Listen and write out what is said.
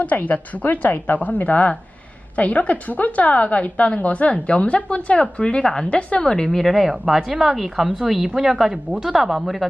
소문자 E가 두 글자 있다고 합니다. 자, 이렇게 두 글자가 있다는 것은 염색분체가 분리가 안 됐음을 의미를 해요. 마지막 이 감수 2분열까지 모두 다 마무리가